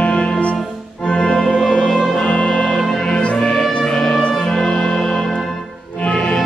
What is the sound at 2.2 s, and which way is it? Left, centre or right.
Music, left.